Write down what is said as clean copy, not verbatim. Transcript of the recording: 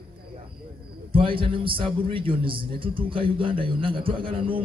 Twayita ne mu sub regions ne tutuuka Uganda yonna nga twagala.